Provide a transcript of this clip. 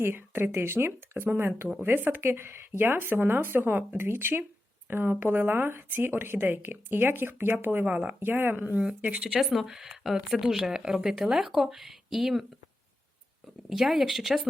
3 тижні з моменту висадки я всього-навсього двічі полила ці орхідейки. І як їх я поливала? Я, якщо чесно, це дуже робити легко. І я, якщо чесно,